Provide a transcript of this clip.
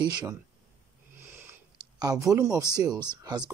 Our volume of sales has